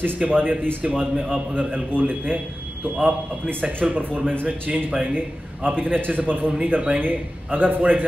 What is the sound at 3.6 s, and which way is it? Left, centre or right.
A man's voice, right.